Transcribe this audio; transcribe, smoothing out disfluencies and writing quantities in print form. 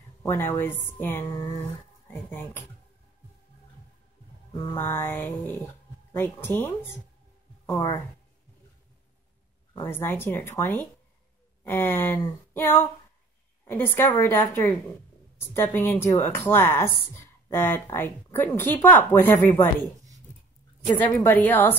when I was in, I think, my late teens, or I was 19 or 20. And, you know, I discovered after stepping into a class that I couldn't keep up with everybody because everybody else